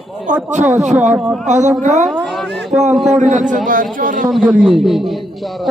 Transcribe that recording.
अच्छा शॉट आजम का, ball body line से बाहर 4 रन के लिए।